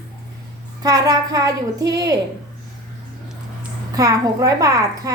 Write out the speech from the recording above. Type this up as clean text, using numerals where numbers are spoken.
ค่ะราคาอยู่ที่ ค่ะ600 บาทค่ะ